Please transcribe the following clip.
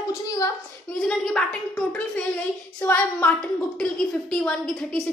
कुछ नहीं हुआ। न्यूजीलैंड की batting total fail गई, सिवाय मार्टिन गुप्टिल की 51 की 36।